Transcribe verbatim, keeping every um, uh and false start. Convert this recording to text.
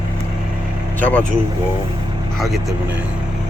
잡아주고 하기 때문에.